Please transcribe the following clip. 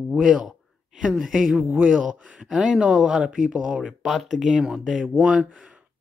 Will. And they will. And I know a lot of people already bought the game on day one.